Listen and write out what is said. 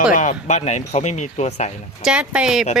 เปิด ว่าบ้านไหนเขาไม่มีตัวใส่นะครับ แจ๊ดไป